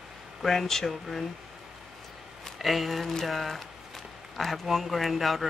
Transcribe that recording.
grandchildren, and I have one granddaughter.